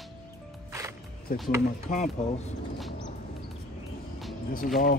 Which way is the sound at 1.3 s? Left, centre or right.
Left.